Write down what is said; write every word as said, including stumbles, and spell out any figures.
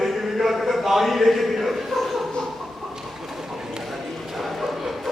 ভেঙে ভেঙে আমাকে দাঁড়িয়ে রেখে দিল।